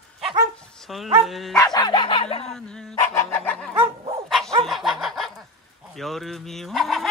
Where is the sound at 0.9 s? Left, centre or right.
Centre.